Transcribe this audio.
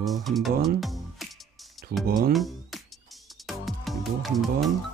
한 번, 두 번, 그리고 한 번,